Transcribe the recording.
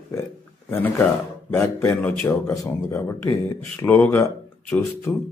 వెనక back pain వచ్చే అవకాశం ఉంది కాబట్టి స్లోగా చూస్తూ.